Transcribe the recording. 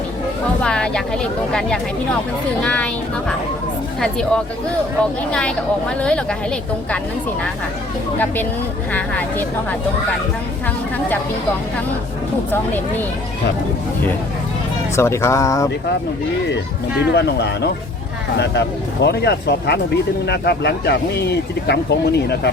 เพราะว่าอยากให้เลขตรงกันอยากให้พี่น้องเพิ่นซื้อง่ายเนาะค่ะถ้าสิออกก็คือออกง่ายๆก็ออกมาเลยแล้วก็ให้เลขตรงกันจังซี่นะค่ะก็เป็น557เนาะค่ะตรงกันทั้งจับปิงปองทั้งถูกสองเหล่มนี่ ครับโอเค สวัสดีครับ สวัสดีครับน้องบีน้องบีหรือว่าน้องหลาเนาะนะครับขออนุญาตสอบถามน้องบีทีนึงนะครับ หลังจากมีกิจกรรมของมื้อนี้นะครับ